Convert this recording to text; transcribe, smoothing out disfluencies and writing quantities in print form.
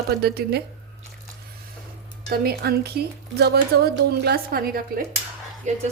पद्धतीने. तर मी आणखी जवळजवळ 2 ग्लास पाणी टाकले याच्या.